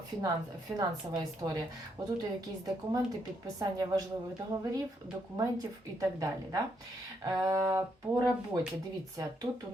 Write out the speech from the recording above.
Фінансова історія. Отут якісь документи, підписання важливих договорів, документів і так далі. Да? По роботі, дивіться, тут у